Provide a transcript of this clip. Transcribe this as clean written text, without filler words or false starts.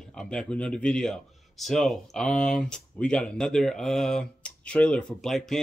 I'm back with another video. So, we got another trailer for Black